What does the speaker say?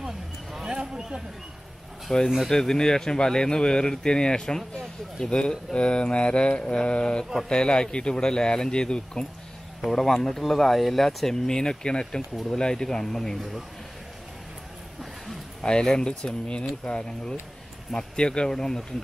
അപ്പോൾ എന്നിട്ട് ഇതിന് ശേഷം വലയിൽ നിന്ന് വേറെടുത്തതിന് ശേഷം ഇത് നേരെ കൊട്ടയിലാക്കിയിട്ട് ഇവിടെ ലേലം ചെയ്ത് വിൽക്കും. അപ്പോൾ ഇവിടെ വന്നിട്ടുള്ളത് അയല, ചെമ്മീനൊക്കെയാണ് ഏറ്റവും കൂടുതലായിട്ട് കാണുന്ന മീനുകൾ. അയലയുണ്ട്, ചെമ്മീൻ, കാര്യങ്ങൾ, മത്തിയൊക്കെ ഇവിടെ വന്നിട്ടുണ്ട്.